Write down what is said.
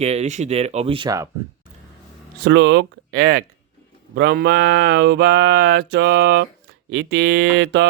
ঋষিদের অভিশাপ। শ্লোক 1। ব্রহ্মা উবাচ ইতি।